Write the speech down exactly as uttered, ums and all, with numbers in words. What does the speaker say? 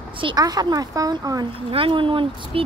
See, I had my phone on nine one one speed.